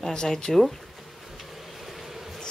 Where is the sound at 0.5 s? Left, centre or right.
Centre.